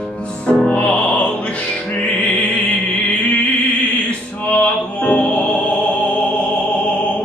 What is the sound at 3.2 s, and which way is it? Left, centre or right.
Mantra, left.